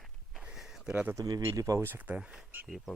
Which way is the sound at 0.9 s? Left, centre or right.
Right.